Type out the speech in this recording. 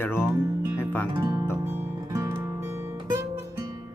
จะร้องให้ฟังต่อ